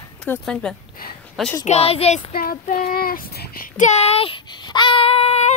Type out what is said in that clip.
Let's go SpongeBob. Let's just walk. 'Cause it's the best day ever.